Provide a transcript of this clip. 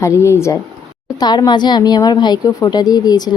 হারিয়েই যায়। তার মাঝে আমি আমার ভাইকেও ফোঁটা দিয়ে দিয়েছিলাম।